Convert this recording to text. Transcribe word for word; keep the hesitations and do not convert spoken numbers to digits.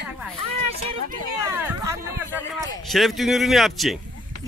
Şeref dünürünü yapacaksın.